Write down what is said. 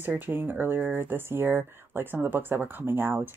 Researching earlier this year, like some of the books that were coming out.